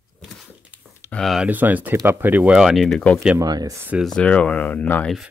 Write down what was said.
This one is taped up pretty well. I need to go get my scissor or a knife.